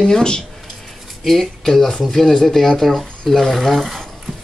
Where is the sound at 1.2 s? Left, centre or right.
Centre.